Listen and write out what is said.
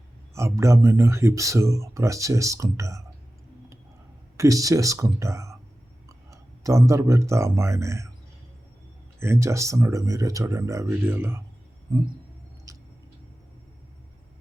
Abdomen, hips press చేసుకుంటా, kiss చేసుకుంటా, తొందర పెడతా అమ్మాయిని. ఏం చేస్తున్నాడో మీరే చూడండి ఆ వీడియోలో.